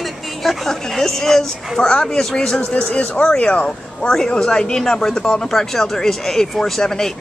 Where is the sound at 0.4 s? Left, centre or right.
Centre.